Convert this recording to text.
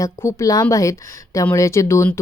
खूप लांब आहेत, त्यामुळे याचे दोन.